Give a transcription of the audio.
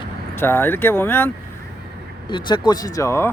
자, 이렇게 보면 유채꽃이죠.